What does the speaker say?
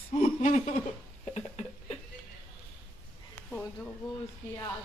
वो जो वो उसकी।